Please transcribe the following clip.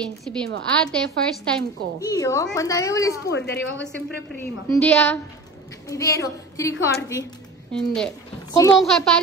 Sabihin mo, "Ate, first time ko." Io, quando avevo le sponde, arrivavo sempre prima. Hindi ah. È vero, ti ricordi? Hindi. Comunque,